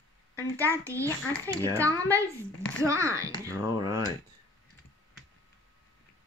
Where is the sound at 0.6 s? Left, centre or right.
Centre.